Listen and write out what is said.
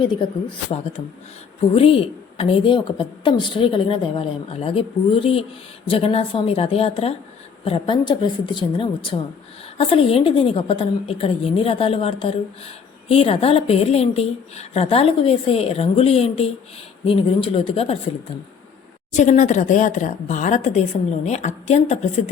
వేదికకు స్వాగతం. పూరి అనేదే ఒక పెద్ద మిస్టరీ కలిగిన దేవాలయం. అలాగే పూరి జగన్నాథ స్వామి రథయాత్ర ప్రపంచ ప్రసిద్ధి చెందిన ఉత్సవం. అసలు ఏంటి దీని గొప్పతనం? ఇక్కడ ఎన్ని రథాలు వాడతారు? ఈ రథాల పేర్లేంటి? రథాలకు వేసే రంగులు ఏంటి? దీని గురించి లోతుగా పరిశీలిద్దాం. జగన్నాథ రథయాత్ర భారతదేశంలోనే అత్యంత ప్రసిద్ధి.